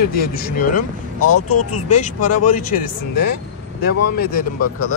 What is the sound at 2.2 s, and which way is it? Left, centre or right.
Speech, left.